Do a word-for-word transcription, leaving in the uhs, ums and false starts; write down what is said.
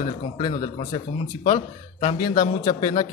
En el pleno del Concejo Municipal. También da mucha pena que